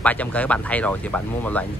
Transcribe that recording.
300 cây các bạn thay rồi thì bạn mua một loại.